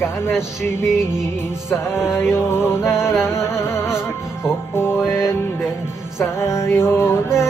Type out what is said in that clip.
悲しみにさよなら、微笑んでさよな。